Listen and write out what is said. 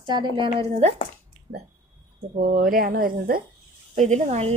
സ്റ്റാർഡിലാണ് വരുന്നത്. ഇതുപോലെയാണ് വരുന്നത്. അപ്പോൾ ഇതിൽ നല്ല